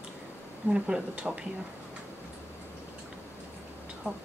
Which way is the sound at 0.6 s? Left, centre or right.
Centre.